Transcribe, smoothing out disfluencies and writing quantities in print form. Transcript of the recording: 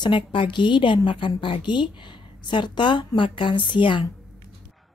Snack pagi dan makan pagi, serta makan siang.